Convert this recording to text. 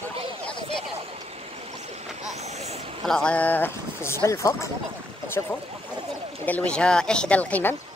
Alors في الجبل الفوق تشوفوا إذا الوجهة إحدى القمم.